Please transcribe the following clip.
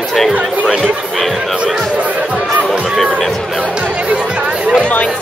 Tango was brand new for me, and that was one of my favorite dances now. One of mine.